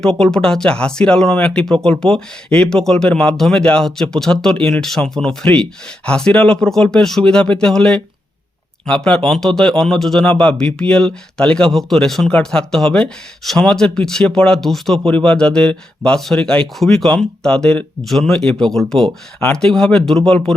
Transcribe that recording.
প্রকল্পটা হচ্ছে হাসির আলো নামে একটি প্রকল্প। এই প্রকল্পের মাধ্যমে দেওয়া হচ্ছে 75 ইউনিট সম্পূর্ণ ফ্রি। হাসির আলো প্রকল্পের সুবিধা পেতে হলে আপনার অন্ত্যোদয় অন্ন যোজনা বা বিপিএল তালিকাভুক্ত রেশন কার্ড থাকতে হবে। সমাজের পিছিয়ে পড়া দুস্থ পরিবার যাদের বাৎসরিক আয় খুবই কম, তাদের জন্য এই প্রকল্প। আর্থিকভাবে দুর্বল।